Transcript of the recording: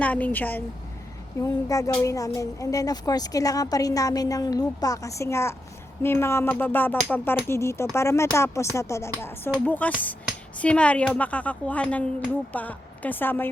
Namin dyan yung gagawin namin. And then of course, kailangan pa rin namin ng lupa kasi nga may mga mabababa pang parte dito para matapos na talaga. So bukas si Mario makakakuha ng lupa kasama.